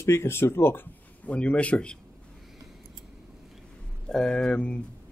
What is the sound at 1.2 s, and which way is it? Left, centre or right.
Speech, centre.